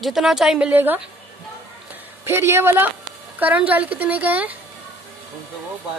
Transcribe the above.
जितना चाहे मिलेगा। फिर ये वाला करंट जाल कितने का है?